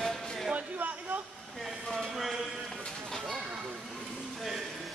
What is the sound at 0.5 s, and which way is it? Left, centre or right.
Speech, right.